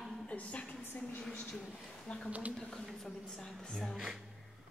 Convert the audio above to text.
Exactly the same as you, Stuart. Like a whimper coming from inside the cell.